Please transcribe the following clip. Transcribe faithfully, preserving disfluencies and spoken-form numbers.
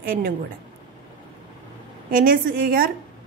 എന്നും കൂടെ. N A C R.